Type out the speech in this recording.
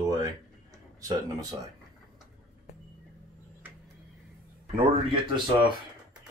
Away, setting them aside. In order to get this off,